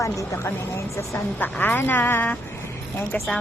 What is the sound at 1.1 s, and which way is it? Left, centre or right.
A woman's voice, left.